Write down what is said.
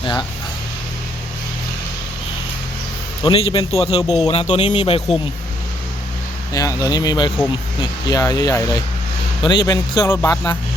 นะฮะ ตัวนี้จะเป็นตัวเทอร์โบนะ ตัวนี้มีใบคุม นี่ฮะตัวนี้มีใบคุมนี่เกียร์ใหญ่ๆเลย ตัวนี้จะเป็นเครื่องรถบัสนะ